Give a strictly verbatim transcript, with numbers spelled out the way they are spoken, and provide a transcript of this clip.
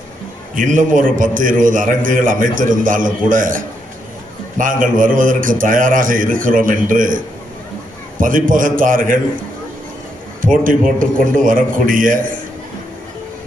இன்னும் ஒரு பத்து இருபது அரங்குகள் அமைத்திருந்தாலும் கூட நாங்கள் வருவதற்கு தயாராக இருக்கிறோம் என்று பதிப்பகத்தார்கள் போட்டி போட்டுக்கொண்டு வரக்கூடிய.